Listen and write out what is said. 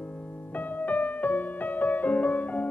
(no speech)